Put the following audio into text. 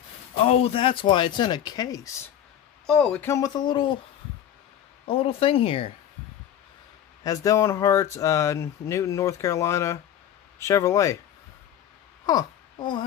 Oh, that's why it's in a case. Oh, it come with a little thing here. Has Dale Earnhardt's Newton, North Carolina Chevrolet. Huh. Oh,